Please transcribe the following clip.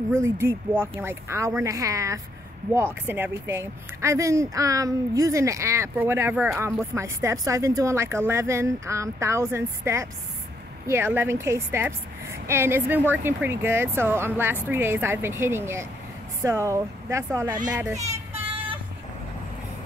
Really deep walking, like hour and a half walks and everything. I've been using the app or whatever with my steps. So I've been doing like 11,000 steps. Yeah, 11K steps. And it's been working pretty good. So last 3 days I've been hitting it. So that's all that matters.